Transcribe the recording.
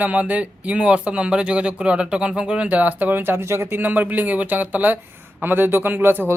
আমাদের imo WhatsApp নাম্বারে যোগাযোগ করে অর্ডারটা কনফার্ম করবেন। যারা আসতে পারবেন চাঁদনি চকের 3 নম্বর বিল্ডিং এবং চারতলায় আমাদের দোকানগুলো আছে।